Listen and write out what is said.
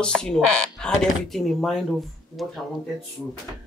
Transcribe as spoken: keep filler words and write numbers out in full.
You know, had everything in mind of what I wanted to.